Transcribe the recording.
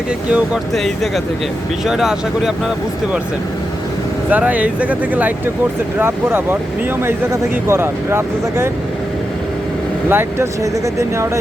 কেউ করছে এই জায়গা থেকে। বিষয়টা আশা করি আপনারা বুঝতে পারছেন। যারা এই জায়গা থেকে লাইটটা করছে ড্রাফ বরাবর, নিয়ম এই জায়গা থেকেই করা, ড্রাফ যে জায়গায় লাইটটা সেই জায়গা দিয়ে নেওয়াটাই।